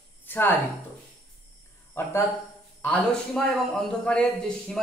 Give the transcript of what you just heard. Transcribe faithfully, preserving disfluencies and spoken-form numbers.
ছায়াবৃত্ত। অর্থাৎ আলো সীমা এবং অন্ধকারের যে সীমা।